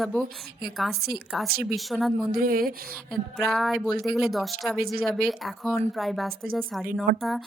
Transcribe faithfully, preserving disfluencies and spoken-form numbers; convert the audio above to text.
যাবো কাশী কাশী বিশ্বনাথ মন্দিরে প্রায় বলতে গেলে দশটা বেজে যাবে। এখন প্রায় বাজতে যায় সাড়ে নটা।